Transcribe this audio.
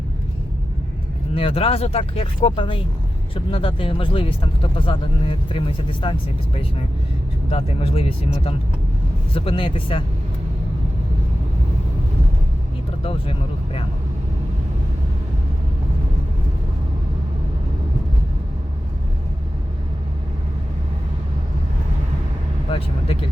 Не одразу так, як вкопаний, щоб надати можливість там, хто позаду не дотримується дистанції безпечної, щоб дати можливість йому там зупинитися. І продовжуємо рух прямо. Бачимо декілька.